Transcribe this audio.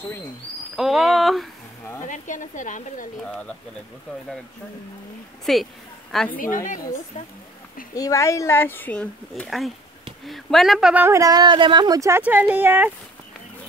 Swing. Oh. Ajá. A ver qué van a hacer, ¿verdad, Liz? A las que les gusta bailar el swing. Sí. Así. A mí no me gusta. Y baila swing. Y, ay. Bueno, pues vamos a ir a ver a los demás muchachos, Elías.